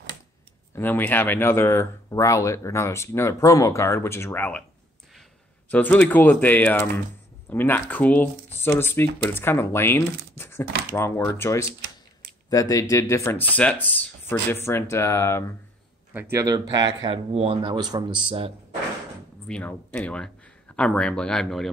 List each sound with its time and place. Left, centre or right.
0.7 s speech: centre
5.7 s speech: centre
16.1 s speech: centre
19.4 s speech: centre